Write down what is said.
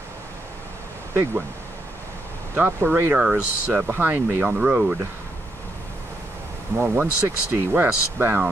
Big one. Doppler radar is behind me on the road. I'm on 160 westbound.